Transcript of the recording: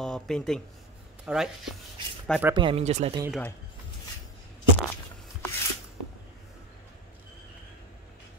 Painting. Alright, by prepping I mean just letting it dry.